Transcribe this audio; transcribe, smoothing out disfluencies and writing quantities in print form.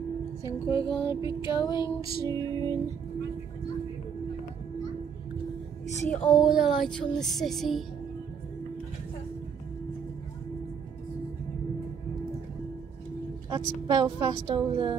I think we're gonna be going soon. You see all the lights on the city. That's Belfast over there.